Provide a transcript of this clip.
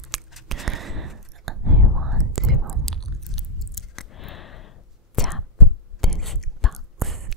I want to tap this box.